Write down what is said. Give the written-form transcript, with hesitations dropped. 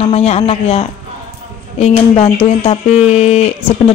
Namanya anak ya, ingin bantuin tapi sebenarnya.